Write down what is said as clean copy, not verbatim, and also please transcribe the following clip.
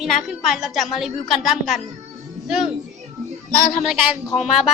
มีนาขึ้นไปเราจะมารีวิวกันดั้มกัน ซึ่ง เราจะทำรายการของมา